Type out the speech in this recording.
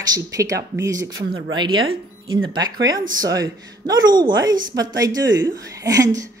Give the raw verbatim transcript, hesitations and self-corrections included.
Actually pick up music from the radio in the background. So not always, but they do. And